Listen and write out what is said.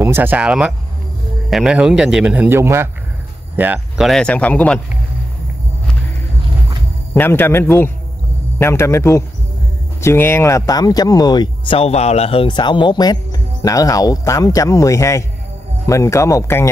Cũng xa xa lắm á. Em nói hướng cho anh chị mình hình dung ha. Dạ, còn đây là sản phẩm của mình. 500 m², 500 m². Chiều ngang là 8.10, sâu vào là hơn 61 m, nở hậu 8.12. Mình có một căn nhà.